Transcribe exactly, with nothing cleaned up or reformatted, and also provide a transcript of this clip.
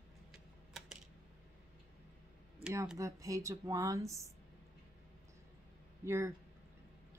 You have the Page of Wands. You're